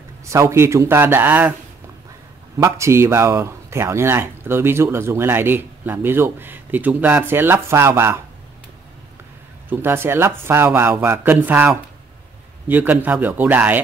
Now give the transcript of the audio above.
Sau khi chúng ta đã mắc chì vào thẻo như này, tôi ví dụ là dùng cái này đi làm ví dụ, thì chúng ta sẽ lắp phao vào. Chúng ta sẽ lắp phao vào và cân phao như cân phao kiểu câu đài ấy.